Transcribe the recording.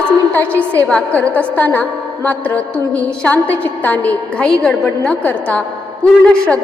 5 मिनिटाची सेवा करत असताना मात्र तुम्ही शांत चित्ताने, घाई गडबड न करता, पूर्ण श्रद्धा.